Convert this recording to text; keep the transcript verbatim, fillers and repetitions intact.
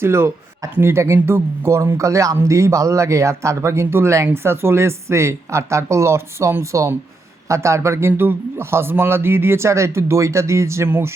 ছিল। চাটনিটা কিন্তু গরমকালে আম দিয়েই ভালো লাগে। আর তারপর কিন্তু ল্যাংচা চলে এসছে, আর তারপর লট চমচম, আর তারপর কিন্তু হজমোলা দিয়ে দিয়েছে, আর একটু দইটা দিয়েছে মুখ।